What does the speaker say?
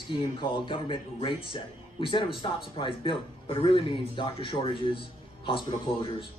Scheme called government rate setting. We said it would stop surprise billing, but it really means doctor shortages, hospital closures.